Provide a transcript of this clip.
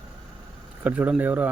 ఇక్కడ చూడండి, ఎవరో.